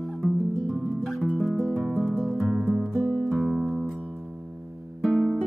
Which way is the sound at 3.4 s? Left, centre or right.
Centre.